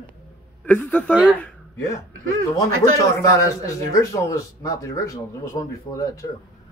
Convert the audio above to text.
Is it the third? Yeah. The one that we're talking about is the original was not the original. There was one before that too.